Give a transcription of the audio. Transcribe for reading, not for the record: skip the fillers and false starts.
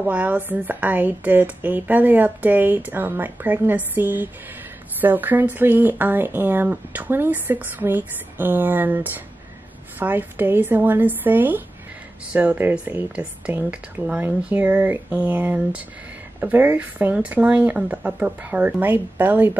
While since I did a belly update on my pregnancy. So currently I am 26 weeks and 5 days, I want to say. So there's a distinct line here and a very faint line on the upper part. My belly